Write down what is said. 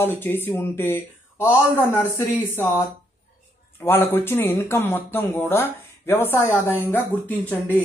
చేసి ఉంటే all the nurseries are వాళ్ళకు వచ్చిన ఇన్కమ్ మొత్తం కూడా వ్యవసాయ ఆదాయంగా గుర్తించండి.